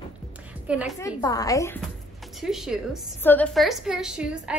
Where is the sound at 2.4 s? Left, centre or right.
Centre.